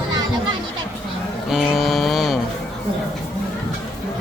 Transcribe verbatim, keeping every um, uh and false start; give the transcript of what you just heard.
แล้วก็อันนี้แบบ อืม